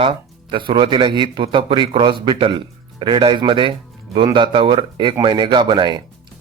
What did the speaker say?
तर सुरुवातीला ही Totapuri cross beetle red आईजमध्ये 2 दातावर 1 महिने गाभण आहे.